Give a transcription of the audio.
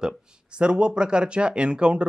सर्व प्रकारच्या एन्काउंटर.